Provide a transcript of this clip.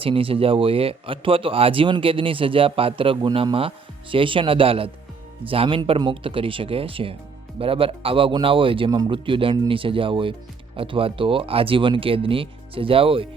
ફાંસીની સજા હોય અથવા તો આજીવન કેદની સજા પાત્ર ગુનામાં સેશન અદાલત જામીન પર મુક્ત કરી શકે છે, બરાબર? આવા ગુના હોય જેમાં મૃત્યુદંડની સજા હોય અથવા તો આજીવન કેદની સજા હોય.